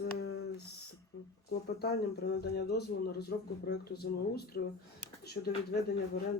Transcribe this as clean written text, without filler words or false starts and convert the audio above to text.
З клопотанням про надання дозволу на розробку проекту землеустрою щодо відведення в оренду.